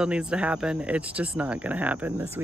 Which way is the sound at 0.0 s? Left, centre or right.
Centre.